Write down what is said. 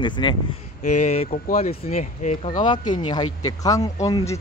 ですね。ここはですね、香川県に入って観音寺。